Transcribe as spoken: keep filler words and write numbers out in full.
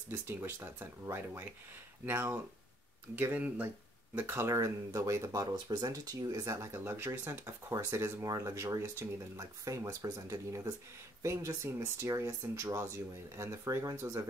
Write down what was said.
Distinguish that scent right away. Now, given like the color and the way the bottle is presented to you, is that like a luxury scent? Of course, it is more luxurious to me than like Fame was presented, you know, because Fame just seemed mysterious and draws you in, and the fragrance was a